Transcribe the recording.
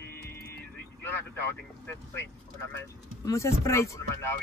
Iyona ndoda ngise-straight khona manje. Uma useSpruit. Ngikhuluma nawe.